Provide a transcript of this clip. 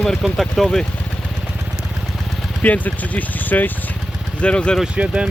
Numer kontaktowy 536 007.